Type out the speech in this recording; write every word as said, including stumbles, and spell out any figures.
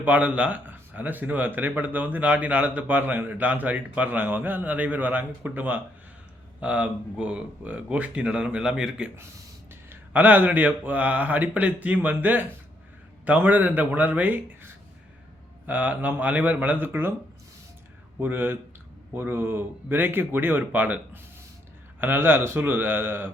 பாடல் தான். ஆனால் சினிமா திரைப்படத்தை வந்து நாட்டி நாடகத்தை பாடுறாங்க, டான்ஸ் ஆடிட்டு பாடுறாங்க அவங்க. நிறைய பேர் வராங்க கூட்டமாக, கோ கோஷ்டி நடனம் எல்லாமே இருக்குது. ஆனால் அதனுடைய அடிப்படை தீம் வந்து தமிழர் என்ற உணர்வை நம் அனைவர் மனதுக்குள்ளும் ஒரு ஒரு விதைக்கக்கூடிய ஒரு பாடல். அதனால தான் அதை சொல்லு.